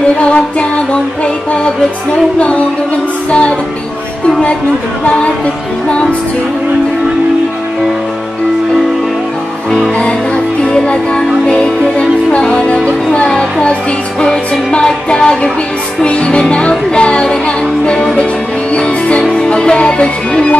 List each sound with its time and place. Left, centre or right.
0.2 s music: left
2.3 s music: left
9.9 s music: left